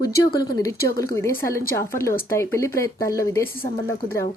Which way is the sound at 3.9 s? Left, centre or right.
Centre.